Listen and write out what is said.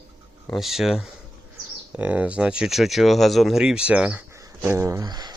Ось, значить, що чого газон грівся.